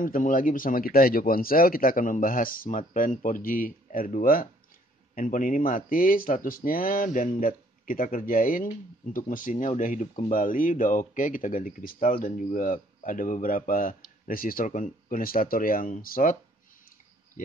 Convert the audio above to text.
Ketemu lagi bersama kita Hejo Ponsel. Kita akan membahas Smartfren 4G R2. Handphone ini mati statusnya dan kita kerjain untuk mesinnya udah hidup kembali, udah oke. Kita ganti kristal dan juga ada beberapa resistor kondensator yang short.